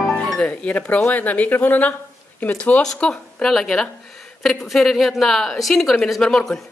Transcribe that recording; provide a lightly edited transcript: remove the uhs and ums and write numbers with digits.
Heyrðu, ég er að prófa hérna míkrofónana. Ég er með tvo sko, brjálað að gera. Fyrir hérna sýninguna mína sem er á morgun.